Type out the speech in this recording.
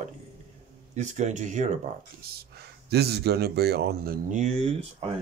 Is going to hear about this. This is going to be on the news. I